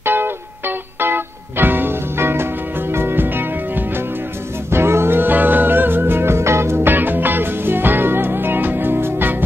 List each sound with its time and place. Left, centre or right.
0.0 s music: right
4.6 s music: right
6.9 s music: right